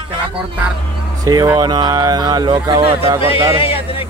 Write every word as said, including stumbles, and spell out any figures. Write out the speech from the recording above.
Te va a cortar. Sí, vos no, no, loca, vos te va a cortar.